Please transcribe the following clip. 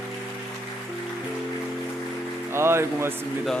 아이, 고맙습니다.